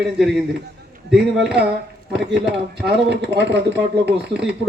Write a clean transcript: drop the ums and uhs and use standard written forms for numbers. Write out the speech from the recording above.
చేయడం జరిగింది. దీనివల్ల మనకి ఇలా చాలా వరకు వాటర్ అందుబాటులోకి వస్తుంది. ఇప్పుడు.